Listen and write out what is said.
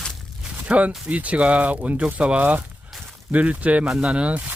현 위치가 원적사와 늘제 만나는